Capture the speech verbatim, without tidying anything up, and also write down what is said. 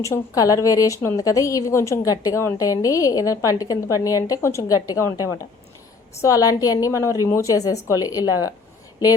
కొంచెం colour variation ఉంది కదా, ఇవి కొంచెం గట్టిగా ఉంటాయండి. ఏదైనా పంటి కింద పడినాయి అంటే కొంచెం గట్టిగా ఉంటాయన్నమాట. సో అలాంటివన్నీ మనం రిమూవ్ చేసేసుకోవాలి ఇలాగా.